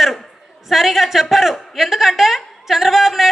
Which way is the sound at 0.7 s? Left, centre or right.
Centre.